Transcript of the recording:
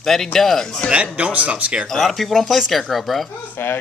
That he does. That don't stop Scarecrow. A lot of people don't play Scarecrow, bro.